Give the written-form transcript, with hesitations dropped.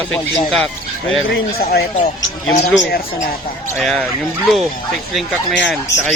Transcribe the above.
Six link cock. Ayan. Yung green saka ito. Parang Yung blue. Personata. Ayan, yung blue, six link cock na yan. Saka